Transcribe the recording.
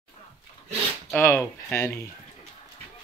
Oh, Penny.